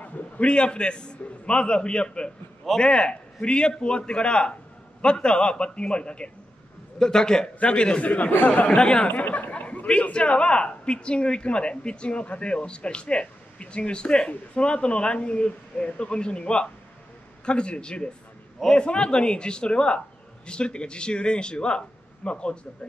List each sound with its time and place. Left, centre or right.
0.4 s a man's voice: left
8.0 s speech: left
8.6 s speech: left
9.1 s speech: left
9.5 s a sound: left
10.1 s speech: left